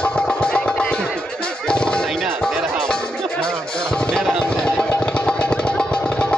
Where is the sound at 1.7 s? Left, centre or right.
Centre.